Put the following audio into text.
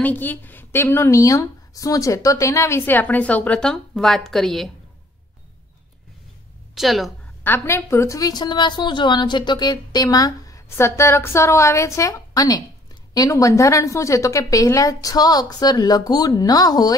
કે તેમનો નિયમ શું છે, તો તેના વિશે આપણે સૌપ્રથમ વાત કરીએ. ચલો, આપણે પૃથ્વી છંદમાં શું જોવાનું છે? તો કે તેમાં 17 અક્ષરો આવે છે અને એનું બંધારણ શું છે? તો કે પહેલા 6 અક્ષર લઘુ ન હોય.